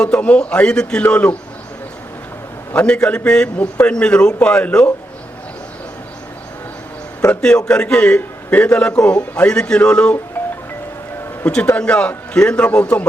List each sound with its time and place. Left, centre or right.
0.0 s a man's voice: centre
2.7 s a man's voice: centre
7.3 s a man's voice: centre
11.4 s a man's voice: centre